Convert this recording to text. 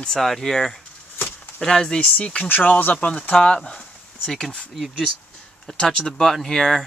Inside here, it has these seat controls up on the top, so you just a touch of the button here.